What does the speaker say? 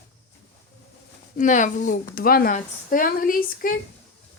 New Look 12 англійський.